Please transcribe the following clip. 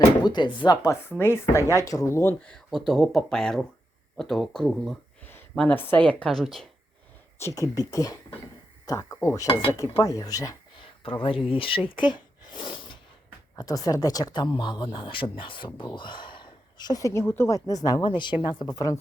Бути запасний стоять рулон отого паперу, отого круглого. У мене все, як кажуть, чики-біки. Так, о, зараз закипає вже. Проварю їй шийки. А то сердечок там мало треба, щоб м'ясо було. Що сьогодні готувати, не знаю. У мене ще м'ясо по-французьки.